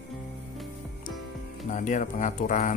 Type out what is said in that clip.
Nah, dia ada pengaturan.